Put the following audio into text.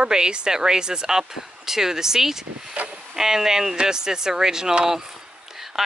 Base that raises up to the seat, and then just this original.